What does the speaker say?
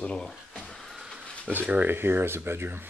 This area here is a bedroom.